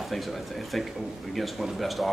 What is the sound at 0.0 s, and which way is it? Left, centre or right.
A man's voice, centre.